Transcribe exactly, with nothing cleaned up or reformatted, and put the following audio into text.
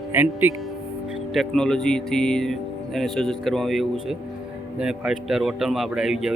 Antique ટેકનોલોજીથી એને સજ્જ કરવામાં આવે એવું છે. અને ફાઇવ સ્ટાર હોટલમાં આપણે આવી ગયા.